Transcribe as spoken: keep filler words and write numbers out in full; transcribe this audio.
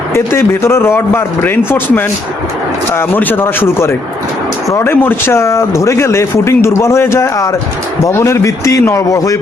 এতে ভেতরের রড বা রেইনফোর্সমেন্ট মরিচা ধরা শুরু করে। রডে মরিচা ধরে গেলে ফুটিং দুর্বল হয়ে যায় আর ভবনের ভিত্তি নড়বড় হয়ে।